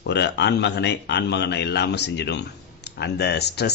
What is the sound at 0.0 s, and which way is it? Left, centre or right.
A man's voice, left.